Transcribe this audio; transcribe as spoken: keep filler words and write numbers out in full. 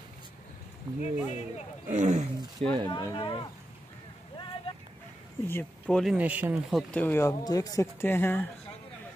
ये क्या है? ये पोलिनेशन होते हुए आप देख सकते हैं।